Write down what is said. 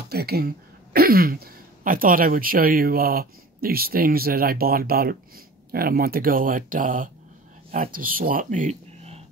Picking. I thought I would show you these things that I bought about a month ago at the swap meet.